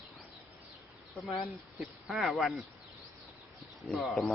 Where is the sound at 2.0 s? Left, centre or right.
Centre.